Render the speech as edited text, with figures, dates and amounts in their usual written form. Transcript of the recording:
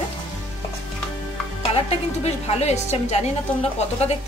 কালারটা কিন্তু বেশ ভালো এসছে, আমি জানি না তোমরা কতটা দেখতে।